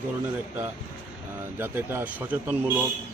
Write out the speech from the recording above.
ধরনের একটা যাতে এটা সচেতনমূলক।